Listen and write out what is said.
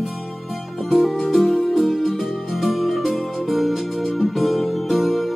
(no speech)